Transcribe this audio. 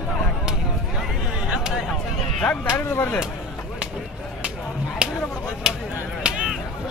ಯಾಕೆ ದಾರಿ ಬರ್ಲಿ.